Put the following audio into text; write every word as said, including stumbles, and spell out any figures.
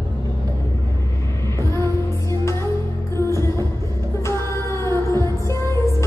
Паутина кружит во платье.